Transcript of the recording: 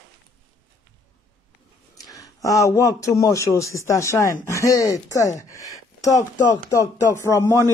Ah, work too much, oh, Sister Shine. Hey, talk, talk, talk, talk from morning.